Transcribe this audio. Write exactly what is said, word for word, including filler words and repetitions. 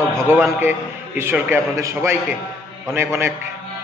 ভগবানকে, ঈশ্বরকে, আপনাদের সবাইকে অনেক অনেক।